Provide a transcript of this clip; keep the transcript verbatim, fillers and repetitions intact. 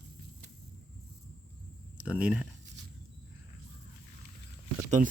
ต้นนี้นะฮะ ต้น